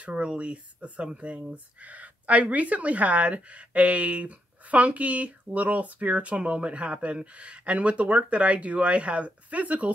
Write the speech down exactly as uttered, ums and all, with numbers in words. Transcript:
To release some things. I recently had a funky little spiritual moment happen. And with the work that I do, I have physical